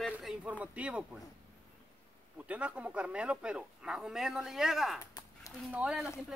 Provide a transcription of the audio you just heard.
Informativo, pues. Usted no es como Carmelo, pero más o menos le llega. Ignóralo, simplemente.